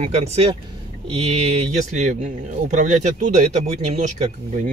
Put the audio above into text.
Конце. И если управлять оттуда, это будет немножко как бы.